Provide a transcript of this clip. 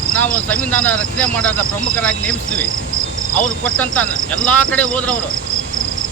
ನಾವು ಸಂವಿಧಾನ ರಚನೆ ಮಾಡೋದ ಪ್ರಮುಖರಾಗಿ ನೇಮಿಸಿದ್ವಿ. ಅವರು ಕೊಟ್ಟಂಥ ಎಲ್ಲ ಕಡೆ ಹೋದ್ರವರು.